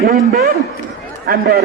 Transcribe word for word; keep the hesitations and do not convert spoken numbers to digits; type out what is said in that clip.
Clean bowl and.